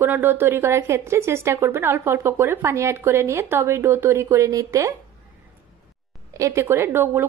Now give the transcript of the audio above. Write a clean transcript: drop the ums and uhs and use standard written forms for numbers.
কোনো ডো তৈরি করার ক্ষেত্রে চেষ্টা করবেন অল্প অল্প করে পানি অ্যাড করে নিয়ে তবেই ডো তৈরি করে নিতে। এতে করে ডোগুলো